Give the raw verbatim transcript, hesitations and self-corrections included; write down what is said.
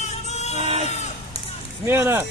Смена.